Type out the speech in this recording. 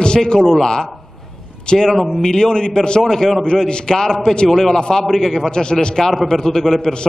Secolo là c'erano milioni di persone che avevano bisogno di scarpe, ci voleva la fabbrica che facesse le scarpe per tutte quelle persone.